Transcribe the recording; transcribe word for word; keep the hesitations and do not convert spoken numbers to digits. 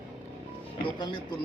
लोकांनी तुलना.